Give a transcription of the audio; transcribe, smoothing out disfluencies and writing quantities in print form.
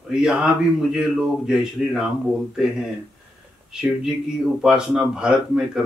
यहाँ भी मुझे लोग जय श्री राम बोलते हैं, शिव जी की उपासना भारत में।